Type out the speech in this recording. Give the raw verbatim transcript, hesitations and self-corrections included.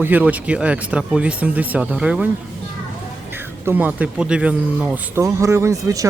Огірочки екстра по вісімдесят гривень. Томати по дев'яносто гривень, звичайно.